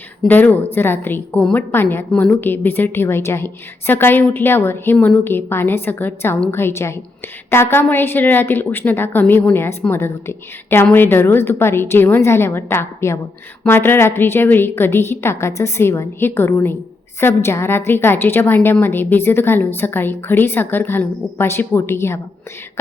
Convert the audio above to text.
दररोज रात्री कोमट पाण्यात मनुके भिजत ठेवायचे आहे. सकाळी उठल्यावर हे मनुके पाण्यासकट चावून खायचे आहे. ताकामुळे शरीरातील उष्णता कमी होण्यास मदत होते. त्यामुळे दररोज दुपारी जेवण झाल्यावर ताक प्यावं. मात्र रात्रीच्या वेळी कधीही ताकाचं सेवन हे करू नये. सब्जा रात्री काचेच्या भांड्यामध्ये भिजत घालून सकाळी खडी साखर घालून उपाशी पोटी घ्यावा.